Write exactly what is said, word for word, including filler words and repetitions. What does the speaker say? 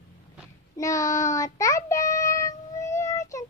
Nah, tadang. Ya, cantik.